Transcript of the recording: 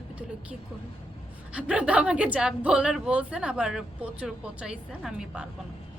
তাহলে কি করব? আপনারা তো আমাকে যা বলার বলছেন, আবার প্রচুর পচাইছেন, আমি পারবো না।